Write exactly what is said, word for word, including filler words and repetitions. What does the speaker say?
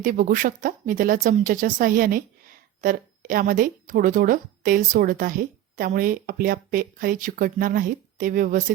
ते बघू शकता, मी त्याला चमच्याच्या साह्याने तर यामध्ये थोडं थोडं तेल सोडत आहे, त्यामुळे आपले आप्पे खाली चिकटणार नाहीत, ते व्यवस्थित.